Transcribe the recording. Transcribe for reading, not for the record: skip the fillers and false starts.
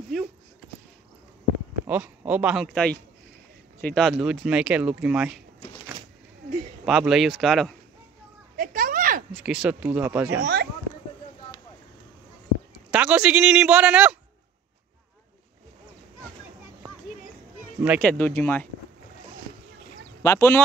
Viu? Ó, ó o barrão que tá aí. Você tá doido, esse moleque é louco demais. Pablo aí, os caras, ó. Esqueça tudo, rapaziada. Tá conseguindo ir embora, não? O moleque é doido demais. Vai pôr no